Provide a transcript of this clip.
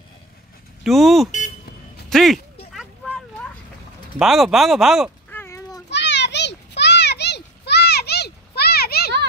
2 3, भागो भागो भागो।